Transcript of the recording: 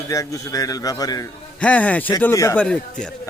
এক দুশো ব্যাপারের। হ্যাঁ হ্যাঁ, সেটা হলো ব্যাপারের এখতিয়ার।